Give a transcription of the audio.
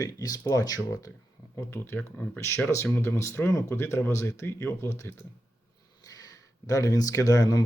І сплачувати. Отут, як ми ще раз йому демонструємо, куди треба зайти і оплатити. Далі він скидає номер.